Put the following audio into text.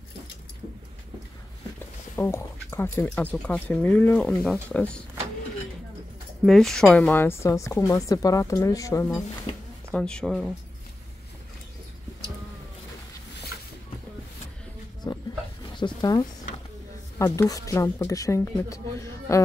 Das ist auch Kaffee, also Kaffeemühle und das ist Milchschäumer ist das. Guck mal, separate Milchschäumer. 20 Euro. So, was ist das? Ah, Duftlampe, Geschenk mit.